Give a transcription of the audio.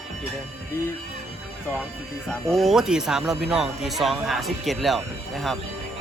กี่เดือน ตี 2 ตี 3 โอ้ตี 3แล้วพี่น้องตี 2:57แล้วนะครับ